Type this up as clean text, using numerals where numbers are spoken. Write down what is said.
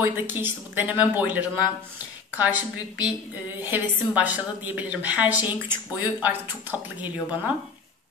Boydaki işte bu deneme boylarına karşı büyük bir hevesim başladı diyebilirim. Her şeyin küçük boyu artık çok tatlı geliyor bana.